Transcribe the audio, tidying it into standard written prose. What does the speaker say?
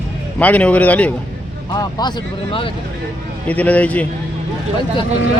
मागणी वगैरे झाली आहे का? हा, 65 पर्यंत मागायचे. कितीला द्यायची? 75.